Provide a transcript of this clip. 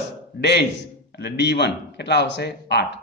Days એટલે D1 કેટલા આવશે? 8.